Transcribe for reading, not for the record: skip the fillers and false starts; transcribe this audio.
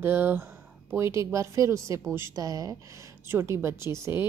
Poet एक बार फिर उससे पूछता है, छोटी बच्ची से।